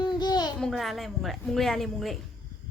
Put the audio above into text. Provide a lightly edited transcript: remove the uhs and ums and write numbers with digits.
मुंगळा आलाय, मुंगळा, मुंगळे आले, मुंगळे.